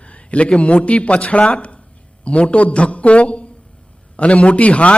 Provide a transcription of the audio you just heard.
એટલે કે મોટી પછડાટ, મોટો ધક્કો અને મોટી હાર.